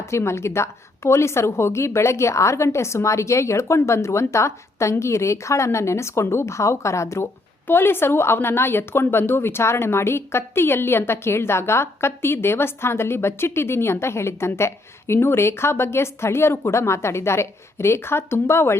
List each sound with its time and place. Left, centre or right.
0.0 s a woman's voice: left
7.7 s a woman's voice: left